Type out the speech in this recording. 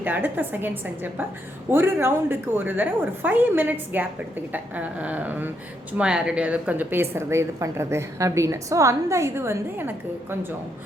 அடுத்த செகண்ட் செஞ்சப்போ ஒரு ரவுண்டுக்கு ஒரு தடவை ஒரு 5 மினிட்ஸ் கேப் எடுத்துக்கிட்டேன். சும்மா யாருடைய கொஞ்சம் பேசுகிறது, இது பண்ணுறது அப்படின்னு. ஸோ அந்த இது வந்து எனக்கு கொஞ்சம்.